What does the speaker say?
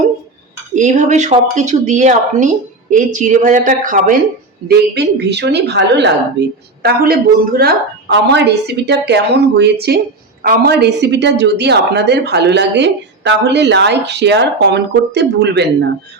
এইভাবে সব কিছু দিয়ে আপনি এই চিড়ে ভাজাটা খাবেন, দেখবেন ভীষণই ভালো লাগবে। তাহলে বন্ধুরা, আমার রেসিপিটা কেমন হয়েছে? আমার রেসিপিটা যদি আপনাদের ভালো লাগে তাহলে like, share, comment করতে ভুলবেন না।